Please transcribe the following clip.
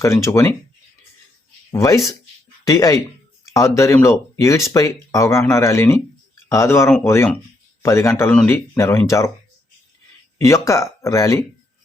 పురస్కరించుకొని vice TI ఆధ్వర్యంలో ఎయిడ్స్పై అవగాహన ర్యాలీని ఆదివారం ఉదయం 10 గంటల నుండి నిర్వహించారు. ఈ యొక్క ర్యాలీ.